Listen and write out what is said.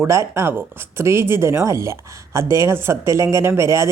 ഗൂഢാത്മാവോ സ്ത്രീജിതനോ അല്ല. അദ്ദേഹം സത്യലംഘനം വരാതെ.